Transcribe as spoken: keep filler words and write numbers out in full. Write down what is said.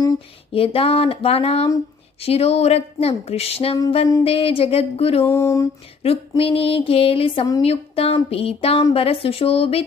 यदा वनां शिरोरत्नं कृष्णं वन्दे जगद्गुरुं। रुक्मिणीकेलिसंयुक्तां पीताम्बरसुशोभितां।